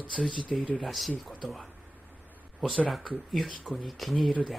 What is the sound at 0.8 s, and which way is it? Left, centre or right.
Speech, centre.